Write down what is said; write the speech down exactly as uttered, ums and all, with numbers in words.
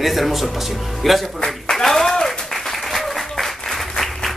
En este hermoso espacio. Gracias por venir. ¡Bravo!